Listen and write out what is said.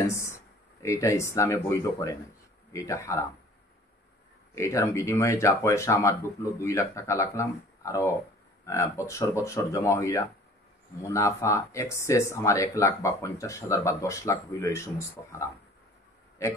এইটা ইসলামে বৈধ করে নাই, এইটা হারাম। এইটার বিনিময়ে যা পয়সা আমার ঢুকলো, 2 লাখ টাকা লাগলাম, আরও বৎসর বৎসর জমা হইয়া মুনাফা এক্সেস আমার 1 লাখ বা 50,000 বা 10 লাখ হইল, এই সমস্ত হারাম।